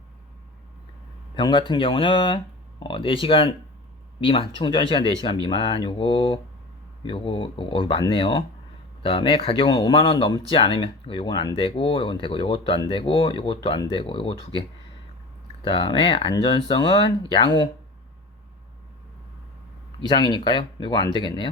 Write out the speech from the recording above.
병 같은 경우는 4시간 미만, 충전 시간 4시간 미만, 요거, 요거, 요거, 맞네요. 그 다음에 가격은 5만원 넘지 않으면 요건 안 되고, 요건 되고, 요것도 안 되고, 요것도 안 되고, 요거 두 개. 그 다음에 안전성은 양호 이상이니까요. 요거 안 되겠네요.